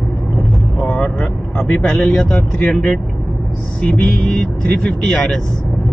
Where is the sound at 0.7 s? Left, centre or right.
Centre.